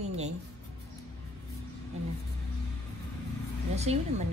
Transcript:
Như vậy. Đây nè. Nhỏ xíu thì mình.